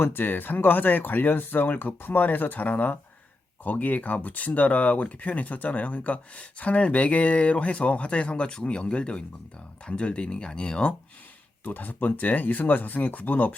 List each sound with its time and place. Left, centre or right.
0.0 s speech: left
11.6 s speech: left